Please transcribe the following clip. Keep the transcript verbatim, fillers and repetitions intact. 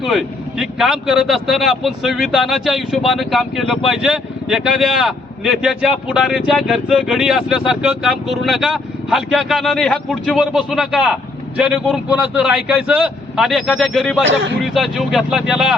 की काम करत असताना आपण संविधानाच्या हिशोबानं काम केलं पाहिजे. एखाद्या नेत्याच्या, पुढाऱ्याच्या घरचं गडी असल्यासारखं काम करू नका. हलक्या कानाने ह्या खुर्चीवर बसू नका, जेणेकरून कोणाचं तर ऐकायचं आणि एखाद्या गरीबाच्या पुरीचा जीव घेतला त्याला.